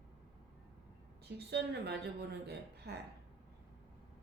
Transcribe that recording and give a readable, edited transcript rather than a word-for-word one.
직선을 마주보는 게 8.